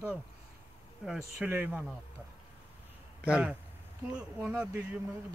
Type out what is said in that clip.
Da Süleyman adlı. Bəli. Hə, bu ona bir yumruq.